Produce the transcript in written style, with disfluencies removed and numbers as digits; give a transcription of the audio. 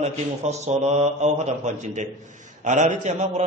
ke mufassala, aw hatan pancinte. A ra riti ama Qur'ana.